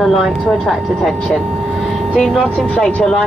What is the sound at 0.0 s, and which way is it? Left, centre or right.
Speech, centre.